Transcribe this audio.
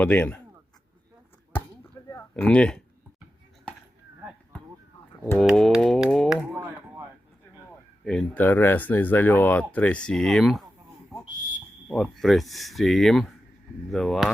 1. Ні. О. Інтересний зальот. 3-7. От 3-7. 2.